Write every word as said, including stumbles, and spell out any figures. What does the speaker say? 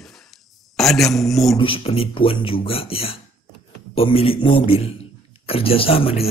Ada modus penipuan juga ya. Pemilik mobil kerjasama dengan